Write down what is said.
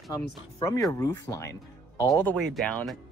Comes from your roof line all the way down.